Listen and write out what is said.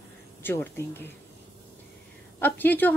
जोड़ देंगे। अब ये जो